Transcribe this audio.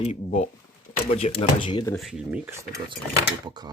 Bo to będzie na razie jeden filmik, z tego co wam tutaj pokażę.